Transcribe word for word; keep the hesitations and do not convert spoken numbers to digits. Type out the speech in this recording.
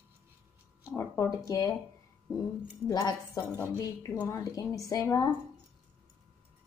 ଅଳ୍ପ ଟିକେ black salt, beet ଲୁଣ ଟିକେ ମିଶାଇବା।